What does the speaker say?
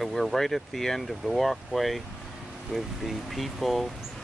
We're right at the end of the walkway with the people.